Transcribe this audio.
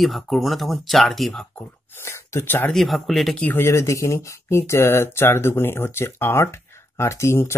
দিয়ে ভাগ করবো না, তখন 4 দিয়ে ভাগ করবো। তো 4 দিয়ে ভাগ করলে এটা কি হয়ে যাবে দেখে নিই। 4 দুগুণে হচ্ছে 8, আর 3।